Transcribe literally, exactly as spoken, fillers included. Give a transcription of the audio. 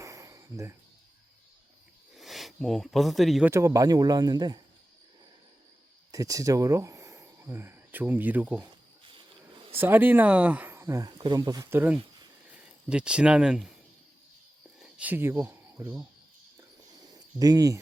근데 뭐 버섯들이 이것저것 많이 올라왔는데 대체적으로 조금 이르고, 쌀이나 그런 버섯들은 이제 지나는 시기고, 그리고 능이.